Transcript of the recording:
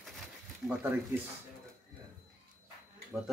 Bata rikis.